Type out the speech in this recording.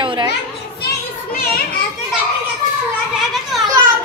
हो रहा है? इसमें ऐसे।